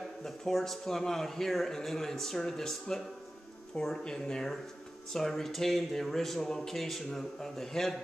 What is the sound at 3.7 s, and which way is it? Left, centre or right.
Speech, centre.